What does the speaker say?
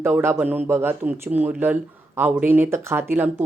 वडा बनवून बघा, तुमची मुलं आवडीने तर खातील आणि.